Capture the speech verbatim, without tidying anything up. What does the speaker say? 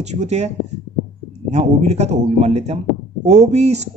होती है, यहाँ ओ बी लिखा तो ओ बी मान लेते हैं हम, ओ बी।